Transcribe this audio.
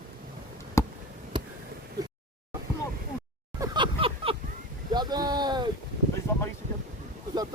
Dziadek! Weź złapaliście dziadka.